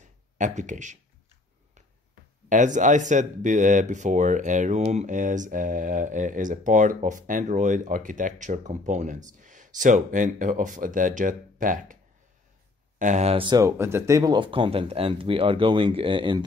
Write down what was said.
application. As I said before, Room is a part of Android architecture components. So of the Jetpack. So the table of content, and we are going in.